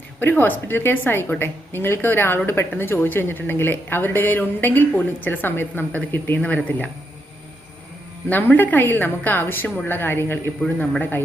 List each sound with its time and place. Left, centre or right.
0.2 s a woman's voice: left
8.3 s a woman's voice: left